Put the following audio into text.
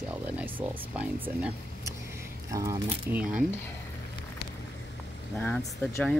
See all the nice little spines in there. And that's the giant